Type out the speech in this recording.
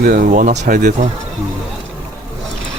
워낙 잘 돼서.